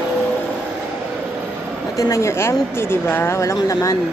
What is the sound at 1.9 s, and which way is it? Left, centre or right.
Speech, left.